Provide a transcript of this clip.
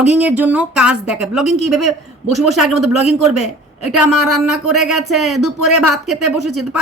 ব্লগিংয়ের জন্য কাজ দেখায়। ব্লগিং কি ভেবে বসে বসে আগের মতো ব্লগিং করবে? এটা মা রান্না করে গেছে, দুপুরে ভাত খেতে বসেছে।